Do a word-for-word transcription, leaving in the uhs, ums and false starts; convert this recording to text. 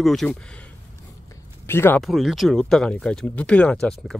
그리고 지금 비가 앞으로 일주일 없다고 하니까 지금 눕혀져 놨지 않습니까?